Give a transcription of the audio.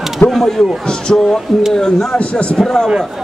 Думаю, що наша справа.